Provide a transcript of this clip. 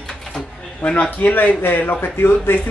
Sí. Bueno, aquí el objetivo de este